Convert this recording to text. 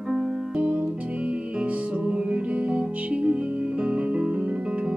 Salty, sordid cheek.